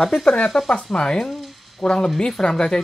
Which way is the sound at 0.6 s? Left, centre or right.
Left.